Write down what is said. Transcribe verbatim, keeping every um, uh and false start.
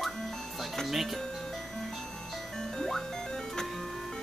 If I can make it.